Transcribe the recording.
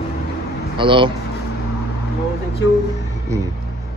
Hello. Hello, thank you.